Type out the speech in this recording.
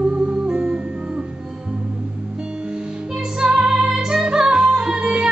You're searching for the